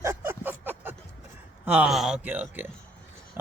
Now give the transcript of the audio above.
ആ, okay okay.